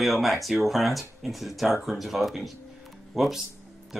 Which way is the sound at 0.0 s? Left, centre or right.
Centre.